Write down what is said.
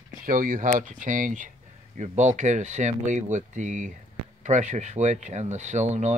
Show you how to change your bulkhead assembly with the pressure switch and the solenoid.